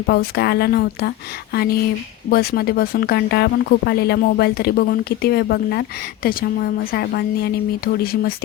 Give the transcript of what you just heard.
पाऊस काय आला नव्हता आणि बसमध्ये बसून कंटाळा पण खूप आलेला. मोबाईल तरी बघून किती वेळ बघणार, त्याच्यामुळे मग साहेबांनी आणि मी थोडीशी मस्ती.